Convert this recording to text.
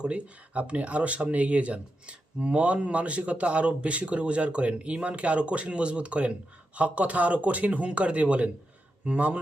করি আপনি আরও সামনে এগিয়ে যান, মন মানসিকতা আরও বেশি করে উজাড় করেন, ইমানকে আরও কঠিন মজবুত করেন, হক কথা আরও কঠিন হুঙ্কার দিয়ে বলেন। মামুন।